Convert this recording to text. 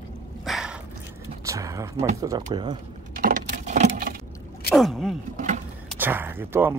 자, 한 마리 또 잡고요. 자, 여기 또 한.